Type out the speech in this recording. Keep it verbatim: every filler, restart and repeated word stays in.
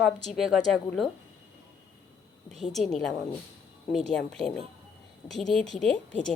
সব জিবে গজাগুলো ভেজে নিলাম আমি মিডিয়াম ফ্লেমে, ধীরে ধীরে ভেজে।